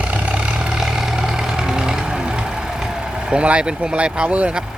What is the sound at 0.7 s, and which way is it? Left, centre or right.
Vehicle, centre.